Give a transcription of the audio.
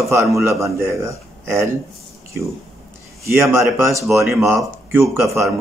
Formula बन जाएगा L cube. ये हमारे पास volume of cube का फार्मूला।